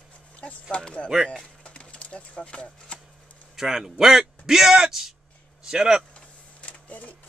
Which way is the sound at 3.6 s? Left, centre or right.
Centre.